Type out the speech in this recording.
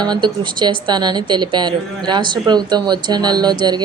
వంతు కృషి చేస్తానని తెలిపారు. రాష్ట్ర ప్రభుత్వం వచ్చే నెలలో జరిగే.